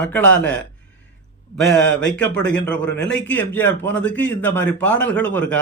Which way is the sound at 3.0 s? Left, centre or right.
Left.